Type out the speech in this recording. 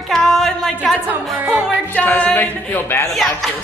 Out and got some homework done. Tries to make you feel bad about yourself.